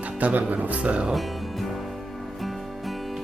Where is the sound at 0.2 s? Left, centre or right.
Right.